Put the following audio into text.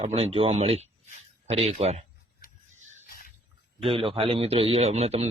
આપણે જોવા મળી ફરી એકવાર. જોઈ લો ખાલી મિત્રો, ઈયળ હમણાં તમને.